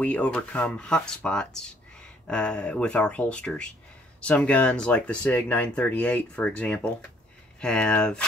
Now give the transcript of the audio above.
We overcome hot spots with our holsters. Some guns, like the SIG 938, for example, have